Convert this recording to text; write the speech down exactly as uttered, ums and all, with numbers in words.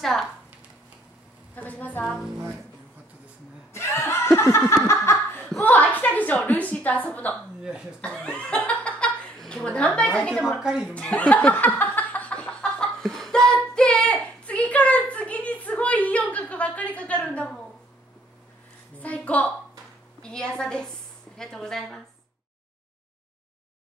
た。高島さん。はい、よかったですね。もう飽きたでしょ、ルーシーと遊ぶの。いやいや、そんなことないですよ。今日何杯かけてもばっかりいるもん。だって次から次にすごいいい音楽ばっかりかかるんだもん。最高。いい朝です。ありがとうございます。